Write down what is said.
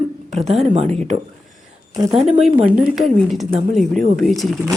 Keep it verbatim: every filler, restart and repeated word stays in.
പ്രധാനമാണ് കേട്ടോ. പ്രധാനമായും മണ്ണൊരുക്കാൻ വേണ്ടിയിട്ട് നമ്മൾ ഇവിടെ ഉപയോഗിച്ചിരിക്കുന്നത്.